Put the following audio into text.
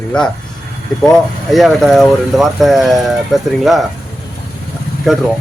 சரிங்களா? இப்போது ஐயா கிட்ட ஒரு ரெண்டு வார்த்தை பேசுகிறீங்களா? கேட்டுருவோம்.